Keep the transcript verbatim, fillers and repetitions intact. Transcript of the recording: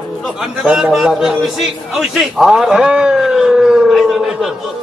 अंधकार बात में उसी उसी। और हो।